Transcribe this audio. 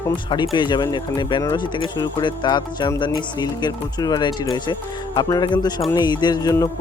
রকম শাড়ি পেয়ে যাবেন। এখানে বেনারসি থেকে শুরু করে তাঁত, জামদানি, সিল্কের প্রচুর ভ্যারাইটি রয়েছে। আপনারা কিন্তু সামনে ঈদের জন্য।